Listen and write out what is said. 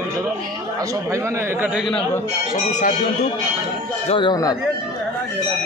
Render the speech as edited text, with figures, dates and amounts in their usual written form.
ଆଉ ସବୁ ଭାଇମାନେ ଏକାଠି ହେଇକିନା ସବୁ ସାଥ ଦିଅନ୍ତୁ। ଜୟ ଜଗନ୍ନାଥ।